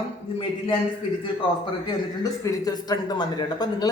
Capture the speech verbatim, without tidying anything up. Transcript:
Material and spiritual prosperity വന്നിട്ടുണ്ട്, spiritual സ്ട്രെങ്തും വന്നിട്ടുണ്ട്. അപ്പം നിങ്ങൾ.